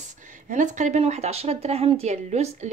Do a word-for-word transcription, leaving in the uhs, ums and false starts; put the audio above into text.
هنا تقريبا واحد عشرة دراهم ديال اللوز.